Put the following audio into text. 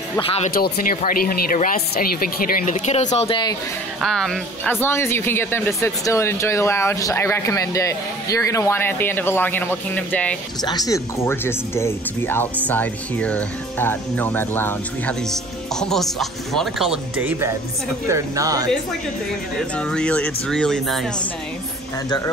Have adults in your party who need a rest and you've been catering to the kiddos all day. As long as you can get them to sit still and enjoy the lounge, I recommend it. You're gonna want it at the end of a long Animal Kingdom day. It's actually a gorgeous day to be outside here at Nomad Lounge. We have these almost, I want to call them day beds, but they're not. It is like a day bed. It's really nice. So nice. And